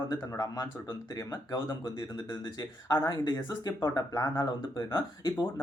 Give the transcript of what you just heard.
வந்து தன்னோட அம்மான்னு சொல்லிட்டு வந்து தெரியாம கௌதம்க்கு வந்து இருந்துட்டு இருந்துச்சு. ஆனா இந்த எஸ்எஸ்கே போட்ட பிளானால வந்து பார்த்தீங்கன்னா, இப்போ.